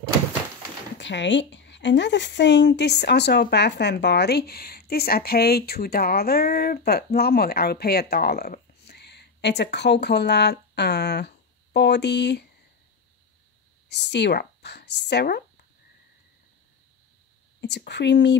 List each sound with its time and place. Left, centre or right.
0.9 s speech: left
13.8 s speech: left
17.6 s speech: left